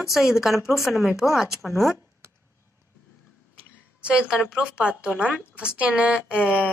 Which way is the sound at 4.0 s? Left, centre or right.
Centre.